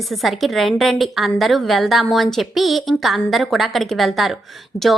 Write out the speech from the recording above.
చేసేసరికి రండి రండి అందరూ వెళ్దాము అని చెప్పి ఇంకా అందరూ కూడా అక్కడికి వెళ్తారు.